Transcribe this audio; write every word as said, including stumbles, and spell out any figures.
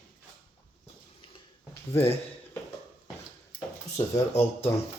Ve bu sefer alttan.